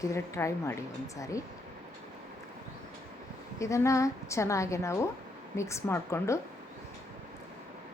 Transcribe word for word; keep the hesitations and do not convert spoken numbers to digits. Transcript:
Try ಮಾಡಿ ಒಂದು ಸಾರಿ. ಇದನ್ನು ಚೆನ್ನಾಗಿ ನಾವು ಮಿಕ್ಸ್ ಮಾಡಿಕೊಂಡು.